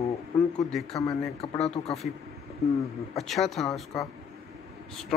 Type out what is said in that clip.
उनको देखा मैंने, कपड़ा तो काफ़ी अच्छा था उसका।